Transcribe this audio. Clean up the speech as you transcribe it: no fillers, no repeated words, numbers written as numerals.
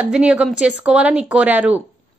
సద్వినియోగం చేసుకోవాలని కోరారు.